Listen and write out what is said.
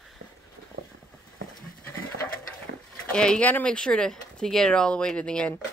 Yeah, you got to make sure to get it all the way to the end.